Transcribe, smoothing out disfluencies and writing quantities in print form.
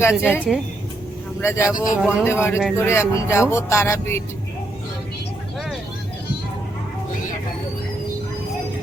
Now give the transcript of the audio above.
গেছে। আমরা যাব বন্দে ভারত করে, এখন যাব তারাপীঠ।